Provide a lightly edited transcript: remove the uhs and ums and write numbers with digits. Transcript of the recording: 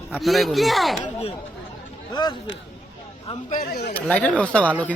আপনারাই বলুন। লাইটের ব্যবস্থা ভালো।